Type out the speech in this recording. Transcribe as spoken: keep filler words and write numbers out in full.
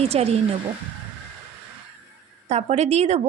চাড়িয়ে নেব। তারপরে দিয়ে দেবো।